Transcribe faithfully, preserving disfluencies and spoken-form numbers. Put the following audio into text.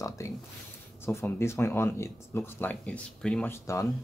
Starting. So from this point on, it looks like it's pretty much done.